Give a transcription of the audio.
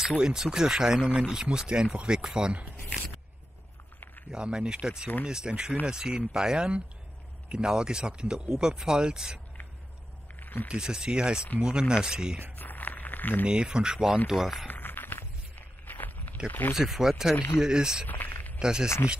So Entzugserscheinungen, ich musste einfach wegfahren. Ja, meine Station ist ein schöner See in Bayern, genauer gesagt in der Oberpfalz. Und dieser See heißt Murner See, in der Nähe von Schwandorf. Der große Vorteil hier ist, dass es nicht